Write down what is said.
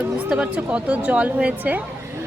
বুঝতে পারছো কত জল হয়েছে।